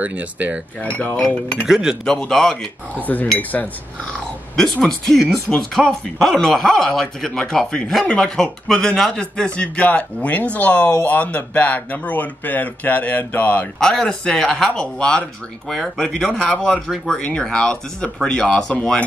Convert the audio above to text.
Dirtiness there. Cat dog. You couldn't just double dog it. This doesn't even make sense. This one's tea and this one's coffee. I don't know how I like to get my coffee. Hand me my Coke. But then not just this, you've got Winslow on the back, #1 fan of cat and dog. I got to say, I have a lot of drinkware, but if you don't have a lot of drinkware in your house, this is a pretty awesome one.